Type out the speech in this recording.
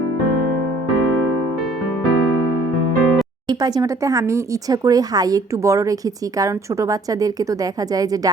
এই পায়জামাটাতে আমি ইচ্ছা করে হাই একটু বড় রেখেছি, কারণ ছোট বাচ্চাদেরকে তো দেখা যায় যে।